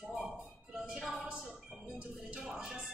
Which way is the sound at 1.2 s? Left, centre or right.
Centre.